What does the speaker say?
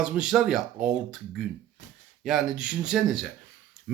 Yazmışlar ya 6 gün. Yani düşünsenize.